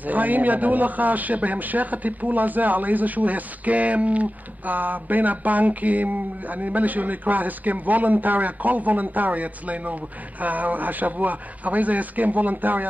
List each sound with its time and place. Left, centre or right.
0.0 s a man's voice: right